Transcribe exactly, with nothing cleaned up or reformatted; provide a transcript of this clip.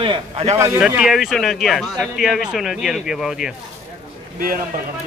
સત્યાવીસો ને અગિયાર, સત્યાવીસો ને અગિયાર રૂપિયા ભાવ થયા. બે નંબર.